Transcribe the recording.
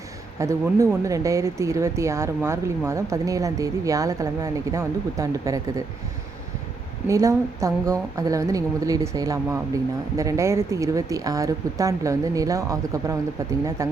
அது 1/1/2026 மார்கழி மாதம் 17ஆம் தேதி வியாழக்கிழமை அன்றைக்கி தான் வந்து புத்தாண்டு பிறக்குது. நிலம், தங்கம் அதில் வந்து நீங்கள் முதலீடு செய்யலாமா அப்படின்னா, இந்த 2026 புத்தாண்டில் வந்து நிலம், அதுக்கப்புறம் வந்து பார்த்திங்கன்னா.